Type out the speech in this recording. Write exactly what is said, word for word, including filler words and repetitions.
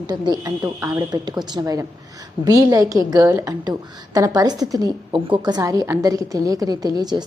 ఉంటుంది అంటూ ఆవిడ పెట్టుకొచ్చిన వైనం. Be like a girl అంటూ తన పరిస్థితిని ఇంకొకసారి అందరికీ తెలియకనే తెలియజేస్తూ.